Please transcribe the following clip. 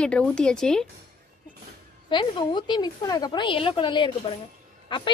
ஊற்றியாச்சு. ஃப்ரெண்ட்ஸ், இப்போ ஊற்றி மிக்ஸ் பண்ணதுக்கப்புறம் எல்லோ கலர்லேயே இருக்கு பாருங்க. அப்போ.